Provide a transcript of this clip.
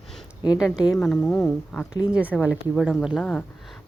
ఏంటంటే మనము ఆ క్లీన్ చేసే వాళ్ళకి ఇవ్వడం వల్ల.